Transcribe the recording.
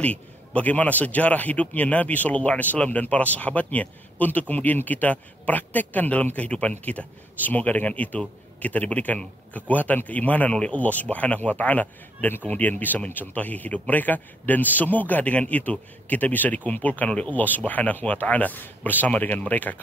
Bagaimana sejarah hidupnya Nabi SAW dan para sahabatnya untuk kemudian kita praktekkan dalam kehidupan kita. Semoga dengan itu kita diberikan kekuatan keimanan oleh Allah Subhanahu wa taala dan kemudian bisa mencontohi hidup mereka, dan semoga dengan itu kita bisa dikumpulkan oleh Allah Subhanahu wa taala bersama dengan mereka.